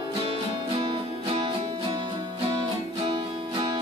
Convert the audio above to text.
(no speech)